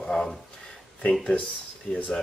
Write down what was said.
Think this is a